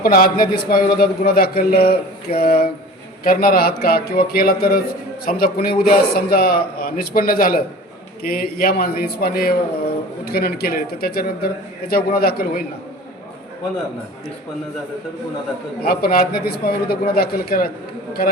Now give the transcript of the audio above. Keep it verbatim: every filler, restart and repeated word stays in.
आपण अज्ञात इस्माविरोधात गुन्हा दाखल अ, क- करणार आहात का किंवा केला तरच समजा कुणी उद्या समजा अ, निष्पन्न झालं की या माणसा इस्माने अ, उत्खनन केले तर त्याच्यानंतर त्याच्यावर गुन्हा दाखल होईल ना? होणार ना, निष्पन्न झालं तर गुन्हा दाखल. हा, पण अज्ञात इस्माविरुद्ध गुन्हा दाखल करा. करा.